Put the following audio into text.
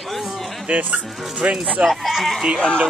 This prince of the under.